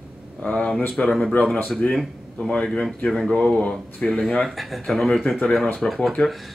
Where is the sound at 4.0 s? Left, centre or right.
Centre.